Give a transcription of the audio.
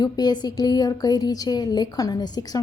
UPSC clear કરી છે. લેખન અને શિક્ષણ.